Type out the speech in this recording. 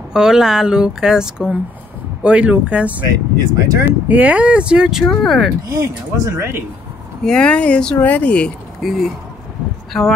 Olá, Lucas. Oi, Lucas. Wait, is my turn? Yes, your turn. Dang, I wasn't ready. Yeah, it's ready. How